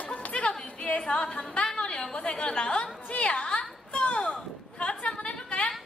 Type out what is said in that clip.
콕 찍어 뮤비에서 단발머리 여고생으로 나온 치아 다 같이 한번 해볼까요?